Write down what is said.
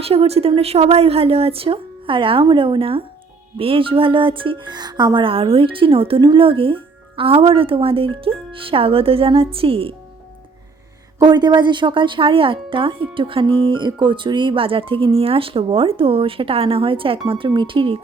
আশা করছি তোমরা সবাই ভালো আছো, আর আমরাও না বেশ ভালো আছি। আমার আরও একটি নতুন ব্লগে আবারও তোমাদেরকে স্বাগত জানাচ্ছি। ঘড়িতে বাজে সকাল 8:30। একটুখানি কচুরি বাজার থেকে নিয়ে আসলো বর, তো সেটা আনা হয়েছে একমাত্র মিঠির।